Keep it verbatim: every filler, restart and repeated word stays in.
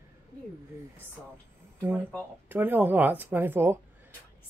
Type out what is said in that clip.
You rude sod. twenty-four. twenty, oh, all right, twenty-four.